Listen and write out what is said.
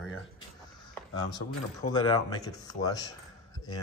Area. So we're going to pull that out and make it flush.